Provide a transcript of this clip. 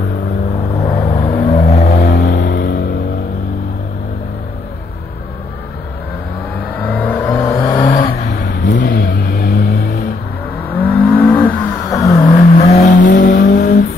(no speech)